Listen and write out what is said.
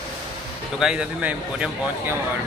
तो गाइस अभी मैं एम्पोरियम पहुंच गया हूँ और।